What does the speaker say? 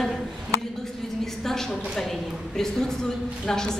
Наряду с людьми старшего поколения присутствует наша.